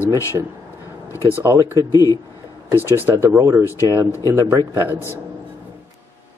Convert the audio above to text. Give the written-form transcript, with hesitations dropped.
Transmission, because all it could be is just that the rotor is jammed in the brake pads.